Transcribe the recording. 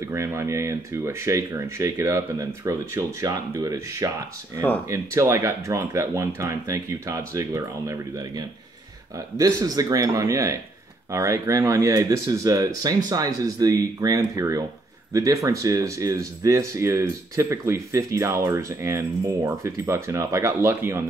The Grand Marnier into a shaker and shake it up and then throw the chilled shot and do it as shots. And until I got drunk that one time, thank you, Todd Ziegler. I'll never do that again. This is the Grand Marnier. All right, Grand Marnier. This is same size as the Grand Imperial. The difference is this is typically $50 and more, $50 and up. I got lucky on